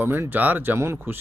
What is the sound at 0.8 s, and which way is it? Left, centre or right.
Speech, right.